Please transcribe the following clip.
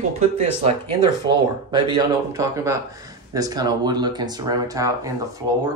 People put this like in their floor. Maybe y'all know what I'm talking about. This kind of wood looking ceramic tile in the floor.